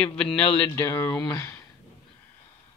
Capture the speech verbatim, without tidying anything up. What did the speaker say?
Vanilla Dome.